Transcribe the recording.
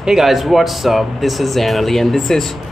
Hey guys, what's up? This is Zain Ali and this is